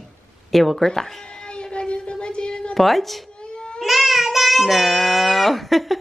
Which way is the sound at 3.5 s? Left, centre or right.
Left.